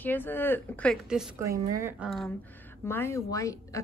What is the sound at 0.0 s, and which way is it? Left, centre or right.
A woman's voice, centre.